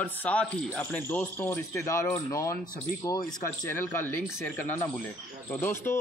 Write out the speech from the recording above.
और साथ ही अपने दोस्तों, रिश्तेदारों, नॉन सभी को इसका चैनल का लिंक शेयर करना ना भूलें। तो दोस्तों।